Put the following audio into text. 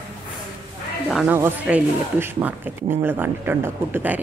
ഇതാണ് ഓസ്ട്രേലിയയിലെ fish market. നിങ്ങൾ കണ്ടിട്ടുണ്ടോ കൂട്ടുകാരെ?